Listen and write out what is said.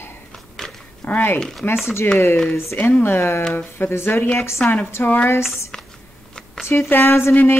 All right, messages in love for the zodiac sign of Taurus, 2018.